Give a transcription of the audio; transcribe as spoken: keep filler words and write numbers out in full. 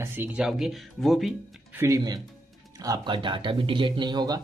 सीख जाओगे, वो भी फ्री में। आपका डाटा भी डिलीट नहीं होगा।